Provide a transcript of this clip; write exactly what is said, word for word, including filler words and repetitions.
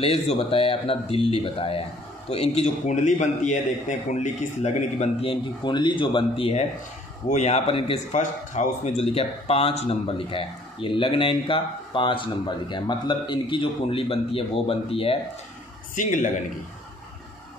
Place जो बताया है अपना दिल्ली बताया है। तो इनकी जो कुंडली बनती है, देखते हैं कुंडली किस लग्न की बनती है। इनकी कुंडली जो बनती है वो यहाँ पर इनके फर्स्ट हाउस में जो लिखा है पाँच नंबर लिखा है, ये लग्न है इनका, पाँच नंबर लिखा है। मतलब इनकी जो कुंडली बनती है वो बनती है सिंह लग्न की।